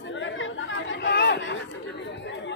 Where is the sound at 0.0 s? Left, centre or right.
Left.